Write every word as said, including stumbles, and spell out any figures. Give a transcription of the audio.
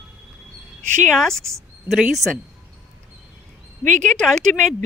She asks the reason. We get ultimate.